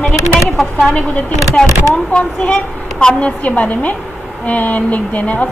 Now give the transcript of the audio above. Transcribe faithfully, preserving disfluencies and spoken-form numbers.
लिखना है कि पाकिस्तान में कुदरती वसाइल कौन कौन से हैं, आपने उसके बारे में लिख देना है।